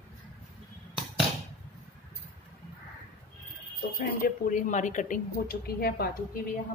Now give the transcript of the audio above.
तो फ्रेंड ये पूरी हमारी कटिंग हो चुकी है, बाजू की भी।